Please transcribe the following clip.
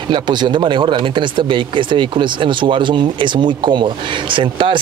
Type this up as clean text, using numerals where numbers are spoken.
La posición de manejo realmente en este vehículo en el Subaru es muy cómoda. Sentarse.